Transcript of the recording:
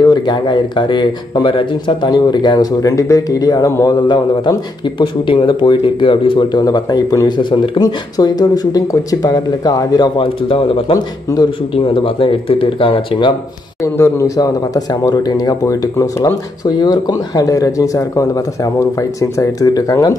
ஒரு கேங்காக இருக்காரு, நம்ம ரஜினி சார் தனி ஒரு கேங். ஸோ ரெண்டு பேருக்கு இடையான மோதல் தான் வந்து பார்த்தா இப்போ ஷூட்டிங் வந்து போயிட்டு இருக்கு அப்படின்னு சொல்லிட்டு வந்து பார்த்தா இப்போ நியூஸஸ் வந்திருக்கு. ஸோ இதோட ஷூட்டிங் கொச்சி பக்கத்தில் இருக்க ஆதிரா ஃபால்ஸில் தான் வந்து பார்த்தா இந்த ஒரு ஷூட்டிங் வந்து பார்த்தா எடுத்துகிட்டு இருக்காங்க வச்சுங்களா. இந்த ஒரு நியூஸாக வந்து பார்த்தா செம ஒரு ட்ரெண்டிங்காக போயிட்டு இருக்குன்னு சொல்லலாம். ஸோ இவருக்கும் அண்ட் ரஜினி சாருக்கும் வந்து பார்த்தா செம ஒரு ஃபைட் சீன்ஸாக எடுத்துக்கிட்டு இருக்காங்க.